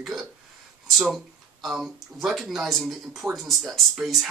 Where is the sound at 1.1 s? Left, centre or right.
Centre.